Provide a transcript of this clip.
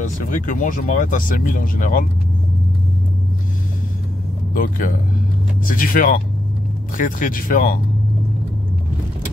C'est vrai que moi je m'arrête à 5000 en général. Donc c'est différent. Très très différent.